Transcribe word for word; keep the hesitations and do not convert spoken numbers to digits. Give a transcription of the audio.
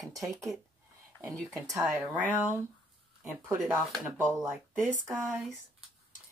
Can take it and you can tie it around and put it off in a bowl like this, guys.